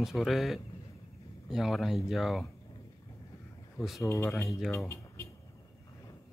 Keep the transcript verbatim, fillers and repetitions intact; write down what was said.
Sore yang warna hijau, Fuso warna hijau.